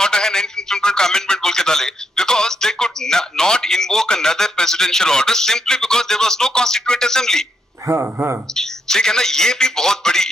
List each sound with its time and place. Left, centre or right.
0.0 s a man's voice: centre
8.0 s speech: right
8.5 s a man's voice: centre